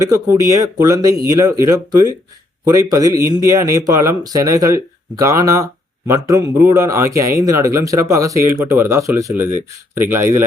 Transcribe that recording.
இருக்கக்கூடிய குழந்தை இறப்பு குறைப்பதில் இந்தியா, நேபாளம், செனகல், கானா மற்றும் புரூடான் ஆகிய 5 நாடுகளும் சிறப்பாக செயல்பட்டு வருதா சொல்லுது. சரிங்களா? இதுல